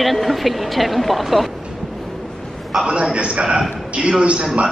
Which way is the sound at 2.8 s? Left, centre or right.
Right.